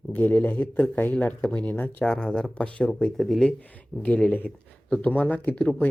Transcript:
गेलेले आहेत, तर काही लाडक्या बहिणींना 4500 रुपये इथं दिले गेलेले आहेत. तर तुम्हाला किती रुपये?